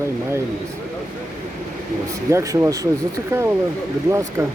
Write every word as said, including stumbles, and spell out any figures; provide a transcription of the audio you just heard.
Займаємось. Ось. Якщо вас щось зацікавило, будь ласка.